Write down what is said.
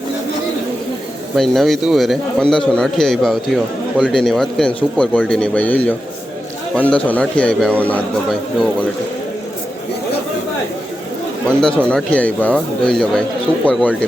ભાઈ નવી તુવેર 1528 ભાવ થયો. ક્વોલિટીની વાત કરીએ, સુપર ક્વોલિટીની ભાઈ, જોઈ લો. 1528 ભાવનો આજ તો ભાઈ. જુઓ ક્વોલિટી, 1528 ભાવ, જોઈ લો ભાઈ, સુપર ક્વોલિટી.